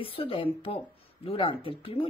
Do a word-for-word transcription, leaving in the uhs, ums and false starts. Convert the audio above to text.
Stesso tempo, durante il primo